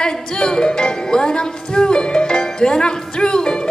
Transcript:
I do when I'm through, then I'm through.